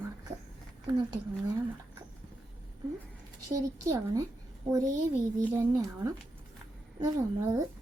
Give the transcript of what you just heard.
മടക്കുക, എന്നിട്ട് ഇങ്ങനെ മടക്കുക. ശരിക്കും ആവണേ, ഒരേ വീതിയിൽ തന്നെ ആവണം. എന്നിട്ട് നമ്മളത്.